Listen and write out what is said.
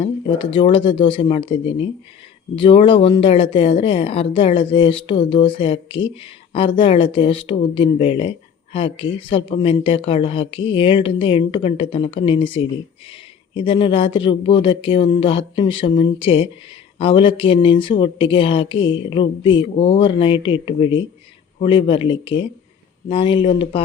ಇವತ್ತು ಜೋಳದ ದೋಸೆ ಮಾಡ್ತಿದ್ದೀನಿ. ಜೋಳ ಒಂದು ಅಳತೆ ಆದರೆ ಅರ್ಧ ಅಳತೆಯಷ್ಟು ದೋಸೆ ಅಕ್ಕಿ, ಅರ್ಧ ಅಳತೆಯಷ್ಟು ಉದ್ದಿನಬೇಳೆ ಹಾಕಿ, ಸ್ವಲ್ಪ ಮೆಂತ್ಯಕಾಳು ಹಾಕಿ 7ರಿಂದ 8 ಗಂಟೆ ತನಕ ನೆನೆಸಿಡಿ. ಇದನ್ನು ರಾತ್ರಿ ರುಬ್ಬೋದಕ್ಕೆ ಒಂದು 10 ನಿಮಿಷ ಮುಂಚೆ ಅವಲಕ್ಕಿಯನ್ನು ನೆನೆಸಿ ಒಟ್ಟಿಗೆ ಹಾಕಿ ರುಬ್ಬಿ ಓವರ್ ನೈಟ್ ಇಟ್ಟುಬಿಡಿ ಹುಳಿ ಬರಲಿಕ್ಕೆ. ನಾನಿಲ್ಲಿ ಒಂದು.